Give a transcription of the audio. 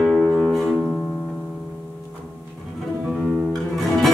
(no speech)